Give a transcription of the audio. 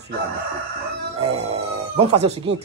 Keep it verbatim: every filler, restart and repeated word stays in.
É, vamos fazer o seguinte?